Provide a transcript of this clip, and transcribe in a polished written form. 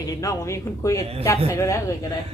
เห็นน้องว่ามีคนคุยก็จัดให้แล้วเอ่ยก็ได้